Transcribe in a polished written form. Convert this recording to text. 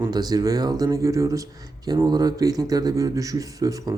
Da zirveye aldığını görüyoruz. Genel olarak reytinglerde bir düşüş söz konusu.